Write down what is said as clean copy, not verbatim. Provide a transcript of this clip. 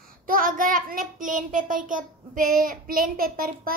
तो अगर आपने प्लेन पेपर पर।